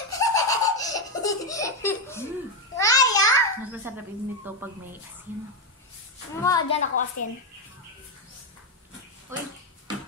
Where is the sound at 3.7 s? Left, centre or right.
Centre.